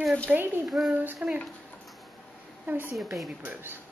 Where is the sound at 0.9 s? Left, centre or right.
Right.